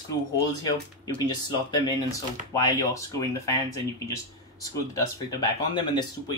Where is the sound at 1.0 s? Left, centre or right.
Centre.